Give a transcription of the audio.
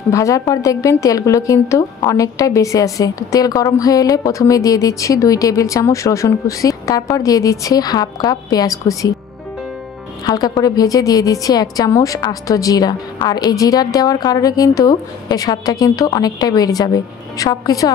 ভাজার পর দেখবেন তেলগুলো কিন্তু অনেকটাই বেঁচে আছে। তো তেল গরম হয়ে এলে প্রথমে দিয়ে দিচ্ছি 2 টেবিল চামচ রসুন কুচি, তারপর দিয়ে দিচ্ছি হাফ কাপ পেঁয়াজ কুচি। হালকা করে ভেজে দিয়ে দিচ্ছি 1 চামচ আস্ত জিরা। আর এই জিরার দেওয়ার কারণে কিন্তু এর স্বাদটা কিন্তু অনেকটাই বেড়ে যাবে। সব কিছু।